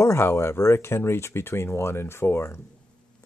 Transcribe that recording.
However, it can reach between 1 and 4.